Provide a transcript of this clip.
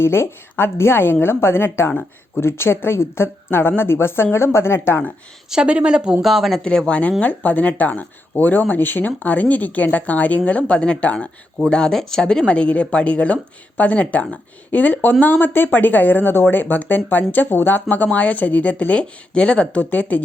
അധ്യായങ്ങളും 18ആണ്. കുരുക്ഷേത്ര യുദ്ധം നടന്ന ദിവസങ്ങളും 18ആണ്. ശബരിമല പൂങ്കാവനത്തിലെ വനങ്ങൾ 18ആണ്. ഓരോ മനുഷ്യനും അറിഞ്ഞിരിക്കേണ്ട കാര്യങ്ങളും 18ആണ്. കൂടാതെ ശബരിമലയിലെ പടികളും 18ആണ്. ഇതിൽ ഒന്നാമത്തെ പടി കയറുന്നതോടെ ഭക്തൻ പഞ്ചഭൂതാത്മകമായ ശരീരത്തിലെ ജലതത്വത്തെ